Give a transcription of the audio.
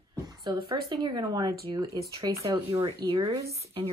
So the first thing you're gonna wanna do is trace out your ears and your